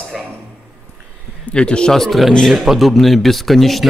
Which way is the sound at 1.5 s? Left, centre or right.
Centre.